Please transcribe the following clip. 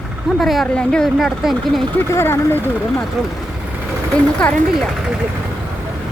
ഞാൻ പറയാറില്ല, എന്റെ വീടിന്റെ അടുത്ത് എനിക്ക് നൈറ്റ് ഇട്ട് വരാനുള്ള ദൂരം മാത്രമേ ഉള്ളൂ. ഇന്ന് കറണ്ടില്ല വീട്ടിൽ.